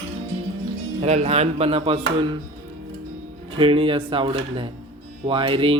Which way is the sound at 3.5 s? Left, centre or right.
Right.